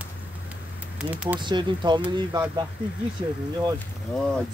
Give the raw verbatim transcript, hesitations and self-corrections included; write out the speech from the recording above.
این پست کردیم تا منی بدبختی گیر کردیم یه حال. آه.